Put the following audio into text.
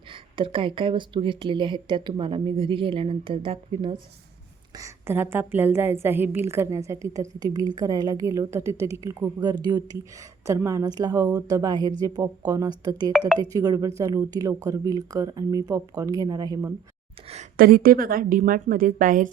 तर काय काय वस्तू घेतलेल्या आहेत त्या तुम्हाला मी घरी गेल्यानंतर दाखवीनच. तर आता आपल्याला जायचं आहे बिल करण्यासाठी. तर तिथे बिल करायला गेलो तर तिथे देखील खूप गर्दी होती. तर मानसला हवं होतं बाहेर जे पॉपकॉर्न असतं ते, तर त्याची गडबड चालू होती, लवकर बिल कर आणि मी पॉपकॉर्न घेणार आहे म्हणून. तर इथे बघा, डीमार्टमध्ये बाहेर.